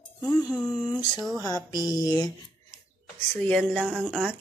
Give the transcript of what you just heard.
So happy. So, yan lang ang aking